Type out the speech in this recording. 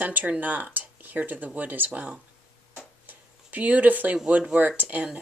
Center knot here to the wood as well. Beautifully woodworked and